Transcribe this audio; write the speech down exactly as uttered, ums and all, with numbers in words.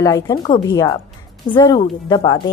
Icon को भी आप ज़रूर दबा दें।